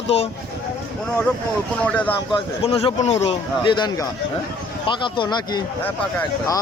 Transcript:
তো 1515 টাকা দাম কত? 1515 দিয়ে দেন গা। পাকা তো নাকি? হ্যাঁ, পাকা একবার।